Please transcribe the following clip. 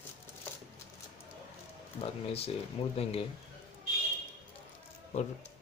बाद में इसे मोड़ देंगे और।